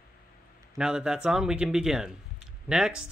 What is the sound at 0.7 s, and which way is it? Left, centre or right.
Speech, centre.